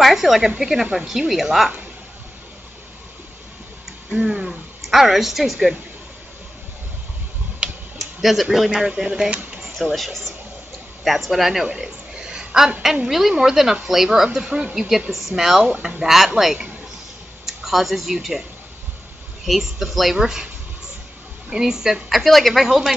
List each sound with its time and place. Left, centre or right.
0.0 s speech: centre
4.2 s speech: centre
4.5 s speech: centre
7.6 s a sound: right
8.0 s speech: centre
9.9 s speech: centre
11.7 s a sound: centre
13.3 s speech: centre
17.5 s speech: centre
19.4 s speech: centre
21.5 s speech: centre